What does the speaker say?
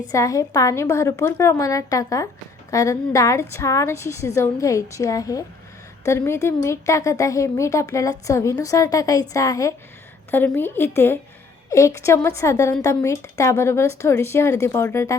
आहे. पाणी भरपूर प्रमाणात टाका, कारण डाळ छान अशी शिजवून घ्यायची आहे. तर मी इथे मीठ टाकत आहे. मीठ आपल्याला चवीनुसार टाकायचं आहे. तर मी इथे 1 चम्मच साधारणतः मीठ, त्याबरोबरच थोडीशी हळदी पावडर टाक.